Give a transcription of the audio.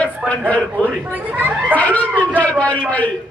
पंढरपूर. चालू तुमच्या द्वारी बाई.